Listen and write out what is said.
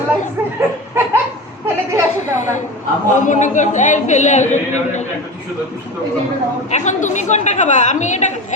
ফেলে দিয়ে আসো, দাও না। ও মনে করছে এই ফেলে আসো। এখন তুমি কোনটা খাবা? আমি এটা।